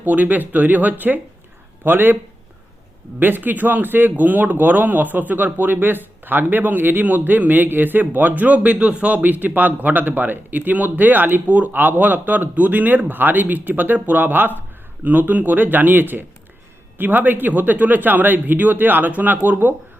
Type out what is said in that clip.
পরিবেশ তৈরি হচ্ছে, ফলে বেশ কিছু অংশে গুমোট গরম, অস্বস্তিকর পরিবেশ থাকবে এবং এরই মধ্যে মেঘ এসে বজ্র বিদ্যুৎ সহ বৃষ্টিপাত ঘটাতে পারে। ইতিমধ্যে আলিপুর আবহাওয়া দপ্তর দুদিনের ভারী বৃষ্টিপাতের পূর্বাভাস নতুন করে জানিয়েছে। কিভাবে কি হতে চলেছে আমরা এই ভিডিওতে আলোচনা করব।